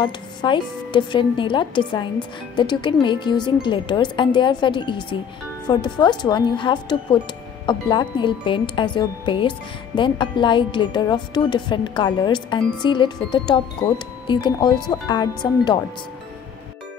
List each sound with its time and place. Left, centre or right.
0.0 s speech: centre